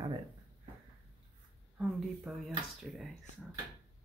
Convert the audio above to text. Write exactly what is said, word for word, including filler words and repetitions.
Got it Home Depot yesterday, so.